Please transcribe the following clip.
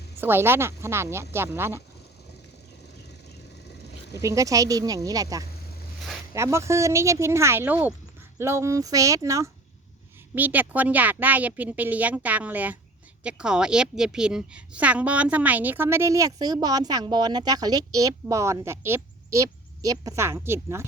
สวยแล้วน่ะ ขนาดเนี้ยแจ่มแล้วน่ะ ยายพินก็ใช้ดินอย่างนี้แหละจ้ะ แล้วเมื่อคืนนี้ยายพินถ่ายรูปลงเฟซเนาะ มีแต่คนอยากได้ยายพินไปเลี้ยงจังเลย จะขอ F ยายพิน สั่งบอนสมัยนี้เขาไม่ได้เรียกซื้อบอนสั่งบอนนะจ๊ะเขาเรียก F บอนแต่ F F F ภาษาอังกฤษเนาะ